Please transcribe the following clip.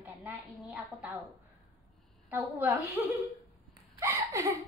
Karena ini aku tahu uang.